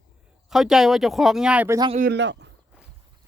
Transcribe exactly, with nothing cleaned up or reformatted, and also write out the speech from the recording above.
เข้าใจว่าเจ้าของง่ายไปทางอื่นแล้ว